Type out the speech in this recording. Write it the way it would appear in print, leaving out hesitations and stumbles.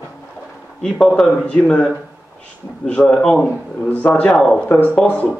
I potem widzimy, że on zadziałał w ten sposób.